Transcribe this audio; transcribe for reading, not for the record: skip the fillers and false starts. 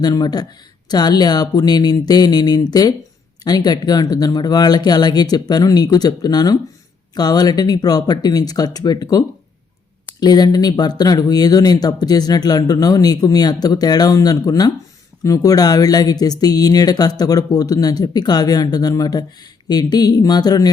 అనమాట. చాలే ఆపు, నేను ఇంతే నేను ఇంతే అని గట్టిగా అంటుందన్నమాట. వాళ్ళకి అలాగే చెప్పాను, నీకు చెప్తున్నాను, కావాలంటే నీ ప్రాపర్టీ నుంచి ఖర్చు పెట్టుకో, లేదంటే నీ భర్తను అడుగు. ఏదో నేను తప్పు చేసినట్లు అంటున్నావు, నీకు మీ అత్తకు తేడా ఉందనుకున్నా, నువ్వు కూడా ఆవిడలాగే చేస్తే ఈ నీడ కాస్త కూడా పోతుందని చెప్పి కావ్య అంటుందన్నమాట. ఏంటి ఈ మాత్రం?